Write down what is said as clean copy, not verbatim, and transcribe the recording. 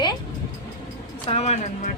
సామాన్ అనమాట.